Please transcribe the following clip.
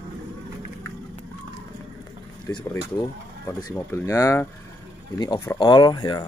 Jadi seperti itu kondisi mobilnya. Ini overall ya.